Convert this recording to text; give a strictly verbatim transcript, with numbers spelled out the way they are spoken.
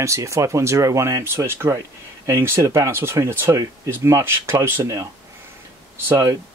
Amps here, five point zero one amps, so it's great. And you can see the balance between the two is much closer now. So.